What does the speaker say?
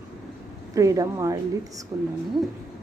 Freedom oil తీసుకున్నాను.